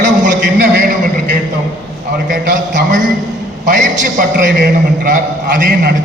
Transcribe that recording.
உங்களுக்கு என்ன வேணும் என்று கேட்டோம். அவர் கேட்டால் தமிழ் பயிற்சி பற்றை வேணும் என்றார். அதையும்.